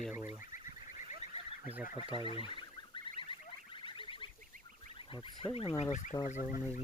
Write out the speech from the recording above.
Гола. Запитаю її. Оце я нарозказував.